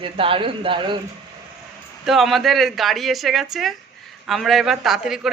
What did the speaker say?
দারুণ দারুণ। তো আমাদের গাড়ি এসে গেছে, আমরা এবার তাড়াতাড়ি করে।